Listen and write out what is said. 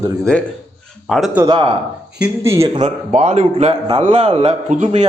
வந்திருக்குது. அடுத்ததாக ஹிந்தி இயக்குனர் பாலிவுட்டில் நல்லா இல்லை புதுமையாக.